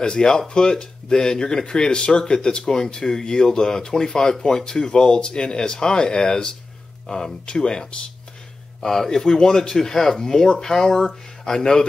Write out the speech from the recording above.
As the output, then you're going to create a circuit that's going to yield 25.2 volts in as high as 2 amps. If we wanted to have more power, I know